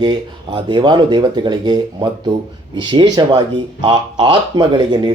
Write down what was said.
ಆ ದೇವಾನುದೇವತೆಗಳಿಗೆ ಮತ್ತು ವಿಶೇಷವಾಗಿ ಆ ಆತ್ಮಗಳಿಗೆ.